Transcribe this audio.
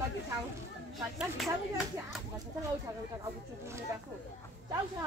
Chibage changu. Chibage changu chachi chatanga kutsvukuruka so. Changu.